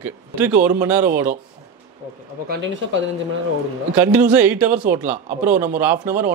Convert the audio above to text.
Electric 1 மணி நேரம் ஓடும். Okay, அப்போ கண்டினியூஸாக 15 மணி நேரம் ஓடுங்களா? கண்டினியூஸாக 8 ஹவர்ஸ் ஓட்டலாம். அப்புறம் நம்ம ஒரு half an hour.